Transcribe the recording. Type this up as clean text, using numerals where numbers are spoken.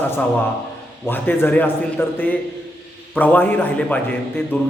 असावा. वाहते झरे असतील तर ते प्रवाही राहिले पाहिजेत, ते.